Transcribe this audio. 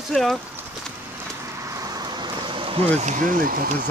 Ja. Guck mal, was ist denn?